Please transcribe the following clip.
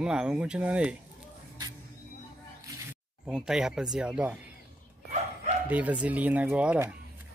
Vamos lá, vamos continuando aí. Bom, tá aí, rapaziada, ó. Dei vaselina agora.